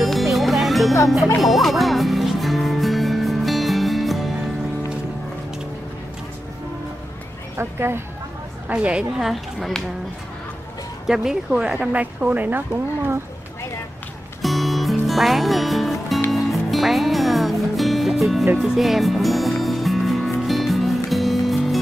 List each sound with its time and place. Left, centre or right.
0.0 s music: centre
7.5 s speech: right
8.7 s a woman's voice: centre
9.2 s speech: centre
11.1 s speech: centre; by 13.2 s right
14.4 s music: centre